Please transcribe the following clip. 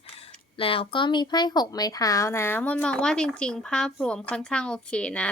แล้วก็มีไพ่6ไม้เท้านะมนมองว่าจริงๆ ภาพรวมค่อนข้างโอเคนะ